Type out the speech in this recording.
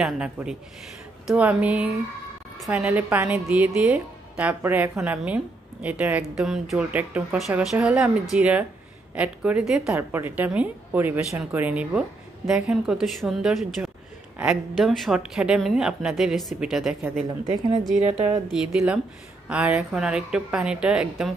রান্না করি। তো আমি ফাইনালি পানি দিয়ে দিয়ে তারপরে এখন আমি এটা একদম ঝোলটা একদম কষা কষা হলে আমি জিরা অ্যাড করে দিয়ে তারপর এটা আমি পরিবেশন করে নিব। দেখেন কত সুন্দর, একদম শর্টকাটে আমি আপনাদের রেসিপিটা দেখা দিলাম। তো এখানে জিরাটা দিয়ে দিলাম। আর এখন আরেকটু পানিটা একদম।